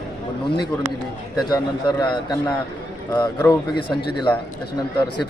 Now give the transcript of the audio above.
नोंदणी करून दिली. त्याच्यानंतर त्यांना गृहोपयोगी संच दिला. त्याच्यानंतर सेफ.